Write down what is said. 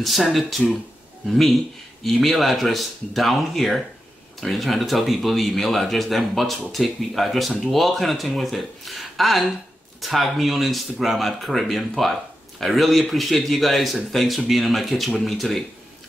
Send it to me. Email address down here. I'm trying to tell people the email address, them butts will take the address and do all kind of thing with it. And tag me on Instagram at Caribbean Pot. I really appreciate you guys, and thanks for being in my kitchen with me today.